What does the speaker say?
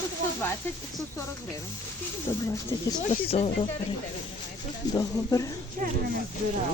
120 і 140 гривень. 120 і 140 гривень. Добре.